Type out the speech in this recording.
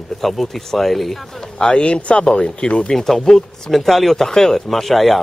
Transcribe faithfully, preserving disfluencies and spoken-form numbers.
בתרבות ישראלית, האם צברים, כאילו עם תרבות מנטליות אחרת, מה שהיה.